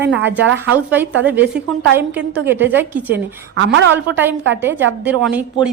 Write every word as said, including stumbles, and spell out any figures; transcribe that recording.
তাই না? আর যারা হাউস ওয়াইফ তাদের বেশিক্ষণ টাইম কিন্তু কেটে যায় কিচেনে। আমার অল্প টাইম কাটে, যাদের অনেক পরি।